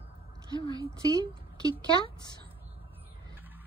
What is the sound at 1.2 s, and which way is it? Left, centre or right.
Speech, centre.